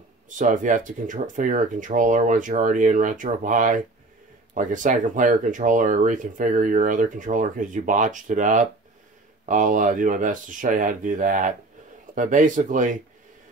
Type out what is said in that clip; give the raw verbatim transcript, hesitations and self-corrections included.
So if you have to configure a controller once you're already in RetroPie, like a second player controller, or reconfigure your other controller because you botched it up, I'll uh, do my best to show you how to do that. But basically,